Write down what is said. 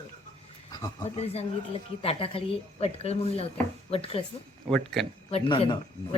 मग त्यांनी सांगितलं की ताटाखाली वटकळ म्हणून लावतात, वटकळच ना? वटकन. वटकन. न.